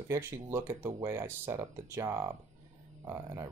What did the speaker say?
If you actually look at the way I set up the job and I